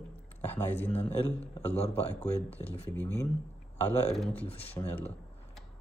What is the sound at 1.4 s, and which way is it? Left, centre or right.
Speech, left.